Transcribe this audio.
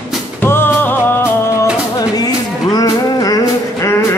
Oh, these.